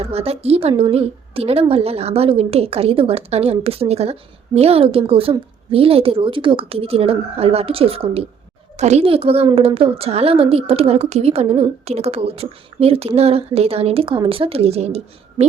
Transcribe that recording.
తర్వాత ఈ పండుని తినడం వల్ల లాభాలు వింటే ఖరీదు వర్త్ అని అనిపిస్తుంది కదా. మీ ఆరోగ్యం కోసం వీలైతే రోజుకి ఒక కివి తినడం అలవాటు చేసుకోండి. ఖరీదు ఎక్కువగా ఉండడంతో చాలామంది ఇప్పటి వరకు కివి పండును తినకపోవచ్చు. మీరు తిన్నారా లేదా అనేది కామెంట్స్లో తెలియజేయండి. మీ